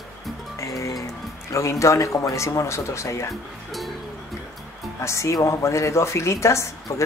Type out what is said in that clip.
Los guindones, como le decimos nosotros allá. Así vamos a ponerle dos filitas, porque